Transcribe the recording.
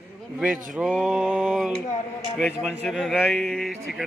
Veg roll, veg Manchurian rice, इकडे.